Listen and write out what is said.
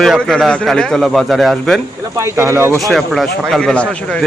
আপনারা কালীতলা বাজারে আসবেন, তাহলে অবশ্যই আপনারা সকালবেলা।